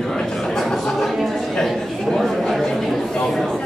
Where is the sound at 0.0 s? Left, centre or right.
Centre.